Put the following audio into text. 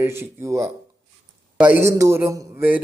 അപേക്ഷിക്കുക. വൈകുന്തോറും.